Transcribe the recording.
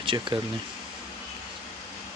Check कर लें।